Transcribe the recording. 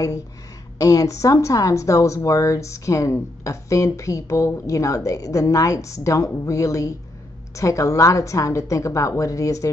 And sometimes those words can offend people. You know, the Knights don't really take a lot of time to think about what it is they're